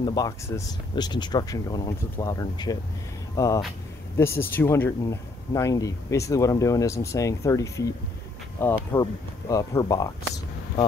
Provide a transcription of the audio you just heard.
The boxes, there's construction going on, so it's louder than shit. This is 290. Basically what I'm doing is I'm saying 30 feet per box.